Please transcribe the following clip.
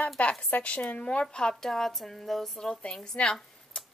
That back section, more pop dots and those little things. Now,